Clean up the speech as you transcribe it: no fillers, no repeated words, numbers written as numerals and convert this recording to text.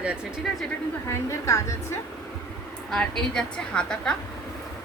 আছে, ঠিক আছে? এটা কিন্তু হ্যান্ডের কাজ আছে। আর এই যাচ্ছে হাতাটা।